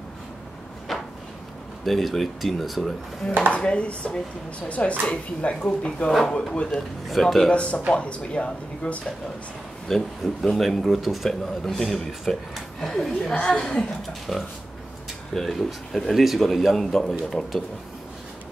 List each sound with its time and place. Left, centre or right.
1.9 s a man's voice: centre
3.5 s a man's voice: left
7.1 s a man's voice: centre
7.5 s speech: left
9.8 s a man's voice: centre
13.3 s speech: left
14.3 s a man's voice: centre